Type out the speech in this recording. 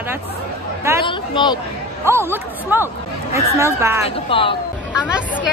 That's smoke. Oh, look at the smoke. It smells bad. Like a fog. I'm a scared.